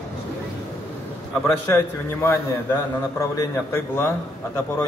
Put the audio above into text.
Обращайте внимание, да, на направление кибла, а то порой